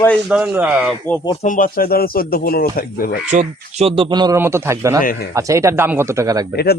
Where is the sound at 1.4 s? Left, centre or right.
Left.